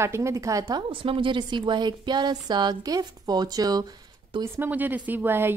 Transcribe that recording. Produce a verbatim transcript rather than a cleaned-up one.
Starting में दिखाया था उसमें मुझे रिसीव हुआ है एक प्यारा सा गिफ्ट वाउचर। तो इसमें मुझे रिसीव हुआ है।